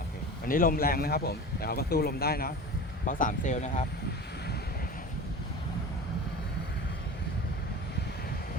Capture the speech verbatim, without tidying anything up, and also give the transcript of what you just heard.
วันนี้ลมแรงนะครับผม แต่เขาก็สู้ลมได้เนาะเขาสามเซลล์นะครับ